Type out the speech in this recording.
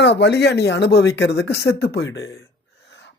வலியை நீ அனுபவிக்கிறதுக்கு செத்து போயிடு.